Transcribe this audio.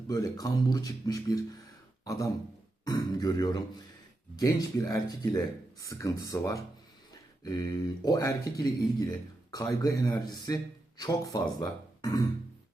Böyle kamburu çıkmış bir adam görüyorum. Genç bir erkek ile sıkıntısı var. O erkek ile ilgili kaygı enerjisi çok fazla.